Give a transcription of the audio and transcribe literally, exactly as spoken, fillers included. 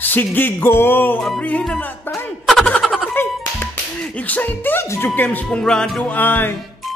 Sige, go! Abrihin na natay. Excited! Si Kems Conrado ay.